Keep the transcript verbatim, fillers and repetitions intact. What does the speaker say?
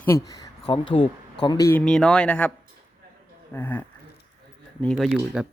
ของถูกของดีมีน้อยนะครับ นะฮะ นี่ก็อยู่กับ